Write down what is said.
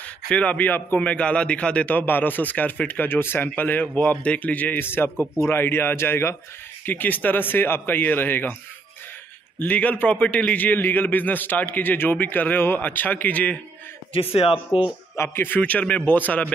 फिर अभी आपको मैं गाला दिखा देता हूँ, 1200 स्क्वायर फीट का जो सैंपल है वो आप देख लीजिए, इससे आपको पूरा आइडिया आ जाएगा कि किस तरह से आपका ये रहेगा। लीगल प्रॉपर्टी लीजिए, legal business start कीजिए, जो भी कर रहे हो अच्छा कीजिए, जिससे आपको आपके फ्यूचर में बहुत सारा।